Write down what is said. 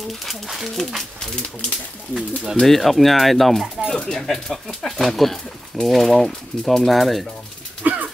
នេះអុកញ៉ាឯដំណាគុតអូបងមិនធម្មតាទេ។